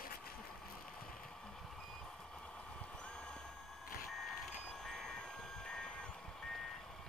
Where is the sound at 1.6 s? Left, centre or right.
Centre.